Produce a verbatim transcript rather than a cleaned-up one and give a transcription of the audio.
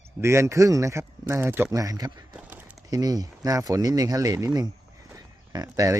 เดือนครึ่งนะครับ น่าจะจบงานครับ ที่นี่หน้าฝนนิดนึงฮะ late นิดนึง ฮะแต่